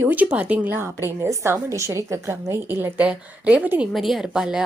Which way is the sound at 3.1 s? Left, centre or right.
Centre.